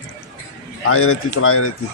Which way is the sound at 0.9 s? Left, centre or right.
Left.